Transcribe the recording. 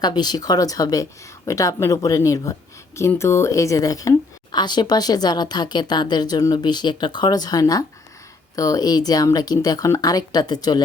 বেশি খরচ হবে, ওইটা আপনার উপরে নির্ভর। কিন্তু এই যে দেখেন, আশেপাশে যারা থাকে তাদের জন্য বেশি একটা খরচ হয় না। তো এই যে আমরা কিন্তু এখন আরেকটাতে চলে।